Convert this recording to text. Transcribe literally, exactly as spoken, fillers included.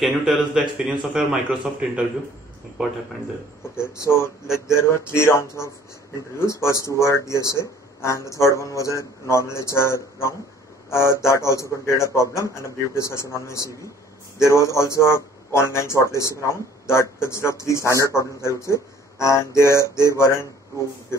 Can you tell us the experience of your Microsoft interview? Like what happened there? Okay, so like there were three rounds of interviews. First two were D S A and the third one was a normal H R round. Uh, that also contained a problem and a brief discussion on my C V. There was also an online shortlisting round that consisted of three standard problems, I would say, and they, they weren't too